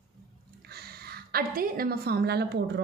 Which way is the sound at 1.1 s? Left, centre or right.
Right.